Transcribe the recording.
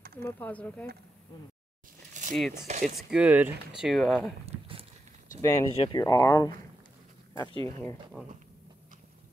I'm gonna pause it, okay? See, it's good to bandage up your arm after you here.